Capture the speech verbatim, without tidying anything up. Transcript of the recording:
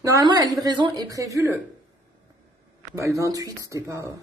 Normalement, la livraison est prévue le... Bah, le vingt-huit, c'était pas...